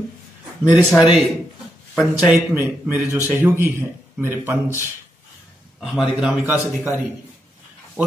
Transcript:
मेरे सारे पंचायत में मेरे जो सहयोगी हैं, मेरे पंच, हमारे ग्राम विकास अधिकारी और।